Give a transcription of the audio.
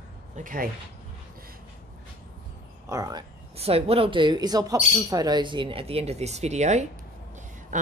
Okay. All right. So what I'll do is I'll pop some photos in at the end of this video.